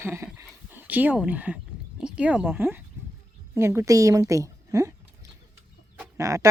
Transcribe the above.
เขี้ยวนี่ อีเขี้ยวบ่ หึ เงินกูตีมึงติ หึ หน้าตา